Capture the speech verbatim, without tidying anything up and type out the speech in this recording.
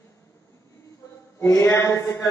A M is equal.